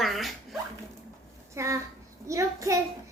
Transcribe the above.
자, 이렇게.